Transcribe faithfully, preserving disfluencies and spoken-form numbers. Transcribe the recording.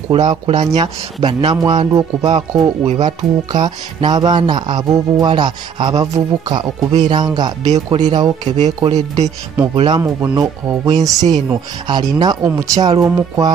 Kulaakulanya bannamwandu okubaako we batuuka n'abaana ab'obuwala abavubuka okubeera nga beekolerawo ke beekoledde mu bulamu buno obw'ensi eno. Alina omukyala omu.